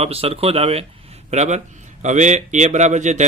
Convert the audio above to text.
સરખો જ આવે, બરાબર? હવે એ બરાબર જે.